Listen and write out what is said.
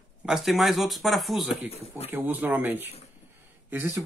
Mas tem mais outros parafusos aqui que eu uso normalmente. Existe o